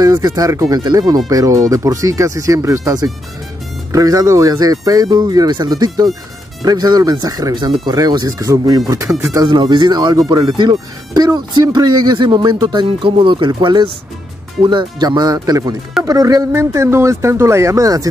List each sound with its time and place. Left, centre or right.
0.0 s speech: right
9.4 s speech: right
10.7 s speech: right
13.5 s speech: right
16.5 s speech: right